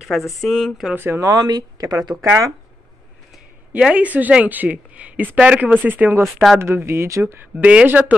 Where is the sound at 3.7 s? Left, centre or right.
Centre.